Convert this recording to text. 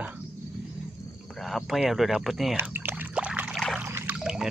Berapa ya udah dapetnya ya? Ini.